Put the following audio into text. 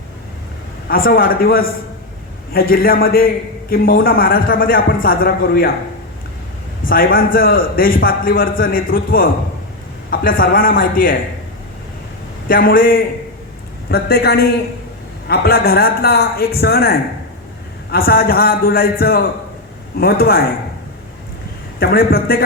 असा वाढदिवस ह्या जिल्ह्यामध्ये किंबहुना महाराष्ट्रामध्ये आपण साजरा करूया. साहेबांचं देशपातळीवरचं नेतृत्व आपल्या सर्वांना माहिती आहे. त्यामुळे प्रत्येकाने आपला घरातला एक सण आहे असा हा जुलैचं महत्त्व आहे. त्यामुळे प्रत्येक.